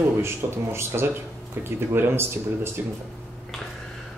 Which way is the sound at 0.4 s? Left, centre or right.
Right.